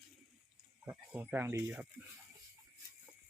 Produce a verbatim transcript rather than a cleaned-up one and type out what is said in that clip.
ก็โครงสร้างดีครับ